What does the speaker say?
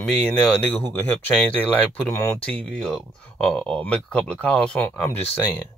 Millionaire, a nigga who could help change their life, put them on TV or make a couple of calls for 'em. I'm just saying.